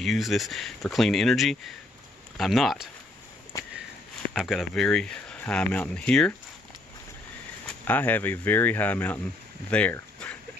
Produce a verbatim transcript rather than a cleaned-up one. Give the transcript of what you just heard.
Use this for clean energy. I'm not. I've got a very high mountain here. I have a very high mountain there.